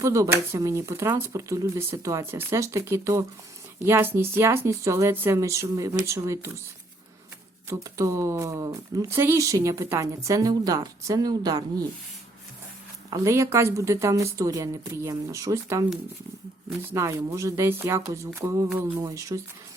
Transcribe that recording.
Подобається мені по транспорту, люди, ситуація. Все ж таки, то ясність ясністю, але це мечовий туз. Тобто, ну, це рішення питання, це не удар, ні. Але якась буде там історія неприємна, щось там, не знаю, може, десь якось звуковою волною, щось.